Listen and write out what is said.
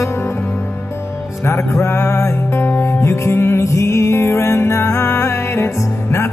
It's not a cry you can hear at night. It's not.